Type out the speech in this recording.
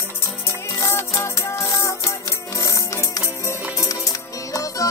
Y los otros dos por mí. Y los